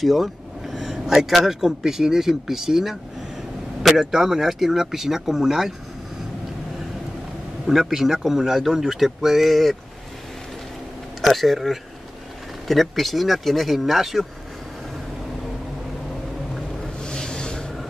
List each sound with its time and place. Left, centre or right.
0.0 s speech: centre
7.6 s speech: centre
11.1 s speech: centre
17.0 s a sound: centre